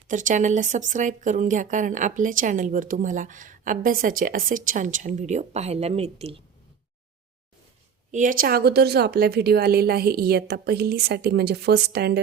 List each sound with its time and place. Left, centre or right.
0.1 s speech: right
8.1 s speech: right